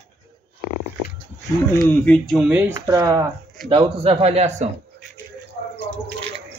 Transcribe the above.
Um vídeo de um mês para dar outras avaliações.